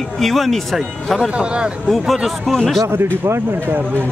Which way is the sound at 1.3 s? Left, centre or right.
Centre.